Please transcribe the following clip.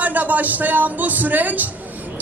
Başlayan bu süreç.